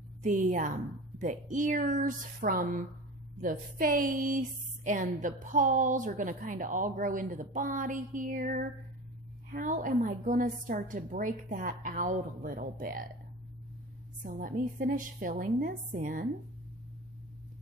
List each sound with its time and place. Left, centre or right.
0.2 s a woman's voice: right
14.2 s a woman's voice: right